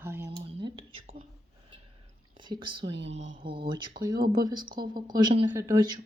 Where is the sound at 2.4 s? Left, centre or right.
Centre.